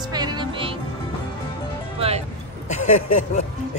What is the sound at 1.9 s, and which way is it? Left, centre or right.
Speech, centre.